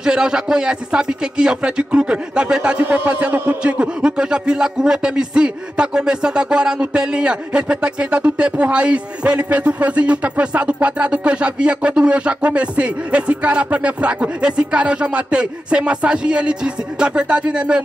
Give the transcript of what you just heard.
Geral já conhece, sabe quem que é o Fred Krueger. Na verdade vou fazendo contigo o que eu já vi lá com o outro MC. Tá começando agora no telinha, respeita quem dá do tempo raiz. Ele fez um flowzinho que é forçado, quadrado, que eu já via quando eu já comecei. Esse cara pra mim é fraco, esse cara eu já matei. Sem massagem ele disse, na verdade né meu.